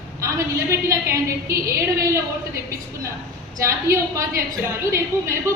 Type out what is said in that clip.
ఆమె నిలబెట్టిన క్యాండిడేట్కి 7,000 ఓట్లు తెప్పించుకున్న జాతీయ ఉపాధ్యక్షురాలు రేపు మహబూబ్.